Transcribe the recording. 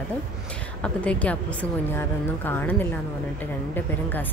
അപ്പോഴത്തേക്ക് അപ്പൂസും കുഞ്ഞാവൊന്നും കാണുന്നില്ല എന്ന് പറഞ്ഞിട്ട് രണ്ടുപേരും.